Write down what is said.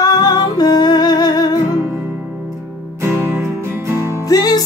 Amen. This